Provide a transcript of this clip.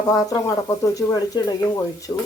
പാത്രം അടപ്പത്ത് വെച്ച് വെളിച്ചെണ്ണയും ഒഴിച്ചു.